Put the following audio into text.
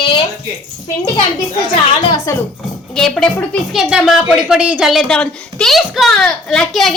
పిండి కనిపిస్తే చాలు అసలు. ఇంక ఎప్పుడెప్పుడు పిసికేద్దామా, పొడి పొడి జల్లేద్దామని. తీసుకో లక్కీ.